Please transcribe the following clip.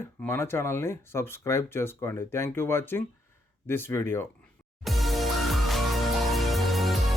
మన ఛానల్ని సబ్స్క్రైబ్ చేసుకోండి. Thank you watching this video.